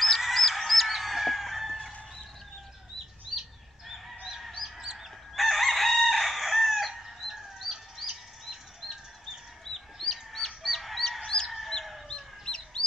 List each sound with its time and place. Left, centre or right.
0.0 s chicken: centre
3.3 s chicken: centre
3.9 s fowl: centre
4.7 s fowl: centre
5.3 s chicken: centre
10.3 s chicken: centre
12.1 s chicken: left